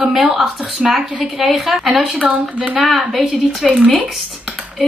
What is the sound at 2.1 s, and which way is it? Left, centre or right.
Speech, right.